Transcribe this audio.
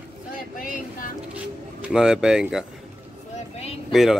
Eso de penca. Una de penca. Eso de penca. Mírala.